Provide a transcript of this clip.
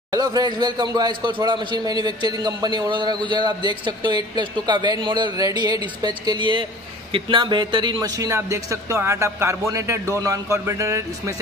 Hello friends, welcome to ice cold soda machine manufacturing company Vadodara Gujarat. आप देख सकते हो 8+2 का van model ready है डिस्पैच के लिए। कितना बेहतरीन मशीन आप देख सकते हो। 8 आप carbonated, 2 non carbonated, इसमें से।